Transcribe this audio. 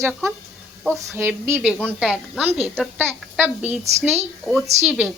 যখন ও হেভি বেগুনটা, একদম ভেতরটা একটা বীজ নেই, কচি বেগুন।